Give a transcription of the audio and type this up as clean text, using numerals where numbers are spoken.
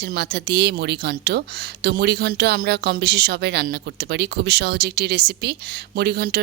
মাথা দিয়ে মুড়িঘণ্ট। তো মুড়িঘণ্ট আমরা কম বেশি সবাই রান্না করতে পারি, খুবই সহজ একটি রেসিপি। মুড়িঘণ্ট।